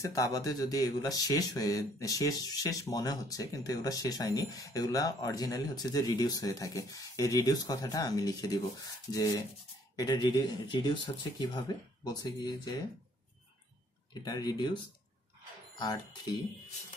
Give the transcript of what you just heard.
তা বাদে যদি এগুলা শেষ শেষ মনে হচ্ছে, কিন্তু এগুলা শেষ হয়নি, এগুলা অরিজিনালি হচ্ছে যে রিডিউস হয়ে থাকে। এই রিডিউস কথাটা আমি লিখে দিব যে এটা রিডিউস হচ্ছে কিভাবে, বলছে কি যে এটা রিডিউস R3।